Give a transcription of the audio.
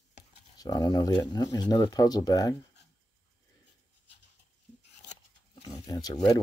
So I don't know if it, nope, here's another puzzle bag. Okay, it's a red one.